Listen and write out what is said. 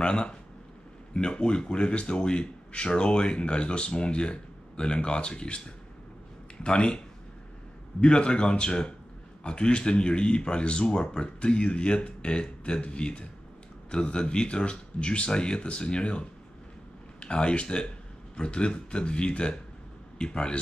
Mrena, në ujë, kur lëvizte uji, shërohej nga çdo sëmundje dhe lëngatë që kishte. Tani, Bibla tregon që aty ishte një njeri i paralizuar për 38 vite. 38 vite është gjysa e jetës së njeriut. Ai ishte për 38 vite i paralizuar.